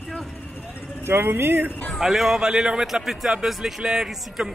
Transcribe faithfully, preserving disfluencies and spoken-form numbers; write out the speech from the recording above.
Tu vas vomir? Allez, on va aller leur mettre la pétée à Buzz l'éclair ici comme.